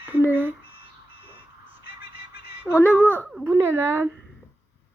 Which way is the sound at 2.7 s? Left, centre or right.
Left.